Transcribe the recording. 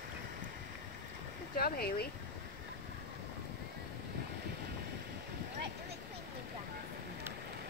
Good job, Haley. Right in between you guys.